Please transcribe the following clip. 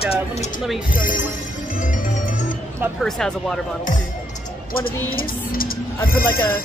Let me show you. My purse has a water bottle too. One of these. I put like a